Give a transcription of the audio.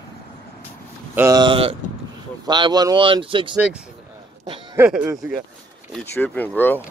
51166. This guy, you tripping, bro.